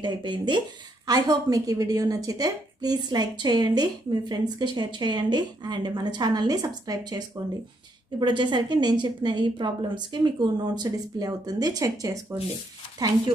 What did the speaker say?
అయిపోయింది. I hope మీకు ఈ వీడియో నచ్చితే ప్లీజ్ లైక్ చేయండి, మీ ఫ్రెండ్స్కి షేర్ చేయండి అండ్ మన ఛానల్ని సబ్స్క్రైబ్ చేసుకోండి. ఇప్పుడు వచ్చేసరికి నేను చెప్పిన ఈ ప్రాబ్లమ్స్కి మీకు నోట్స్ డిస్ప్లే అవుతుంది, చెక్ చేసుకోండి. Thank you.